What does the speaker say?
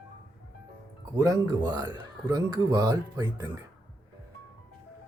குரங்கு வால், குரங்கு வால் பைத்தங்க.